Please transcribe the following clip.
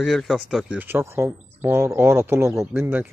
Megérkeztek, és csakhamar arra tolongott mindenki.